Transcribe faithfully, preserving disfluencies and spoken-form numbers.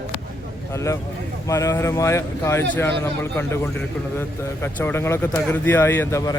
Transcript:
നല്ല മനോഹരമായ കാഴ്ചയാണ് നമ്മൾ കണ്ടുകൊണ്ടിരിക്കുന്നത്. ത- കച്ചവടങ്ങളൊക്കെ തകൃതിയായി, എന്താ പറയുക.